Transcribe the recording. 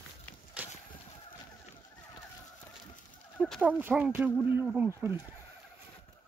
북방산 개구리 울음소리.